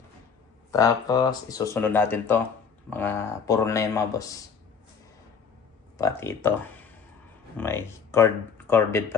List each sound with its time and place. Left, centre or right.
0.7 s speech: centre
6.0 s speech: centre